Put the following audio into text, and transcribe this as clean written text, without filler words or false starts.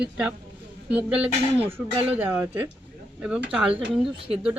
ঠিকঠাক। মুগ ডালে কিন্তু মসুর ডালও দেওয়া আছে এবং চালটা কিন্তু সেদ্ধটা।